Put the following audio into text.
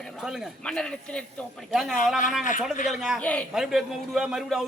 சொல்லுங்க. மன்னரிடத்தில் எடுத்து ஒப்படைக்க. ஏங்க அதெல்லாம் வேணாங்க, சொல்றது கேளுங்க. ஏன்? மறுபடியும் எடுத்து விடுவேன், மறுபடியும்.